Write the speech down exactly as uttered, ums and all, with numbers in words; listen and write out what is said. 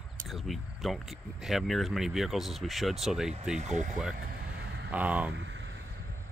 Because we don't have near as many vehicles as we should, so they, they go quick. Um,